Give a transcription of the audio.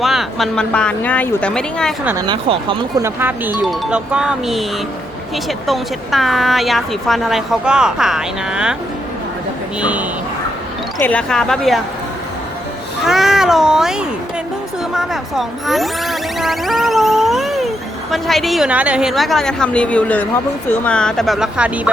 ว่ามันบานง่ายอยู่แต่ไม่ได้ง่ายขนาดนั้นนะของเขามันคุณภาพดีอยู่ แล้วก็มีที่เช็ดตรงเช็ดตา ยาสีฟันอะไรเขาก็ขายนะ นี่ เห็นราคาป้าเบียร์500เป็นเพิ่งซื้อมาแบบ2,000ในงาน500มันใช้ดีอยู่นะ เดี๋ยวเห็นว่ากำลังจะทำรีวิวเลยเพราะเพิ่งซื้อมาแต่แบบราคาดีไป